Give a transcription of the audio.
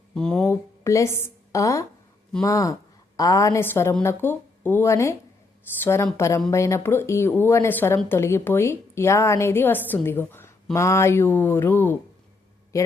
ము ప్లస్ అ మా. ఆ అనే స్వరమునకు ఊ అనే స్వరం పరంబైనప్పుడు ఈ ఊ అనే స్వరం తొలగిపోయి యా అనేది వస్తుంది. మాయూరు.